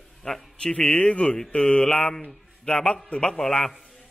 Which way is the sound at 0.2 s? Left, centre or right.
Centre.